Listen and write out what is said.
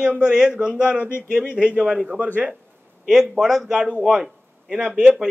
અંદર એ જ ગંગા નદી કેવી થઈ જવાની ખબર છે? એક બળદ ગાડું હોય, એના બે.